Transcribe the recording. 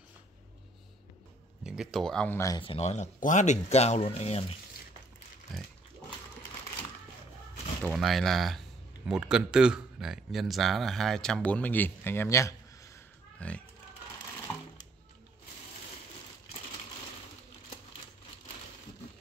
Những cái tổ ong này phải nói là quá đỉnh cao luôn anh em này. Đấy. Tổ này là 1,4 cân. Đấy, nhân giá là 240.000 anh em nhé. Đấy.